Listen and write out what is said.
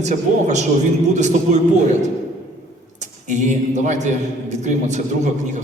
Бога, що Він буде з тобою поряд. І давайте відкриємо це друга книга.